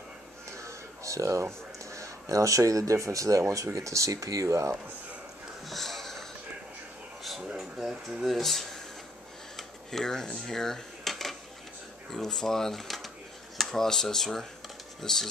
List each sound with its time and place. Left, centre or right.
0.6 s speech: right
5.7 s a sound: centre
8.2 s speech: centre
9.6 s dishes: centre
12.1 s speech: centre